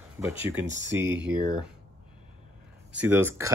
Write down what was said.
But you can see here, see those